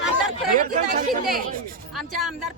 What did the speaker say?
आमदार प्रणितीताई शिंदे, आमच्या आमदार.